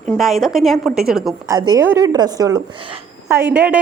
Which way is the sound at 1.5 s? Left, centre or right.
Centre.